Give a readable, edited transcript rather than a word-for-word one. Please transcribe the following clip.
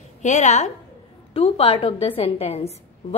Here are two parts of the sentence.